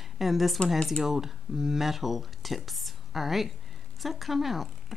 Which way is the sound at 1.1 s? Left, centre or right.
Centre.